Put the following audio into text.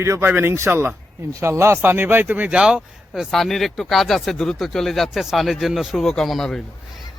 Video পাইবেন ইনশাল্লাহ। ইনশাল্লাহ। সানি ভাই তুমি যাও, সানির একটু কাজ আছে, দ্রুত চলে যাচ্ছে। সানির জন্য শুভকামনা রইল।